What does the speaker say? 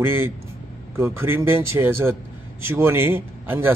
우리 그 크린벤치에서 직원이 앉아서.